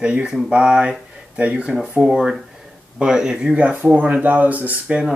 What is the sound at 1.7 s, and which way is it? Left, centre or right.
Speech, centre.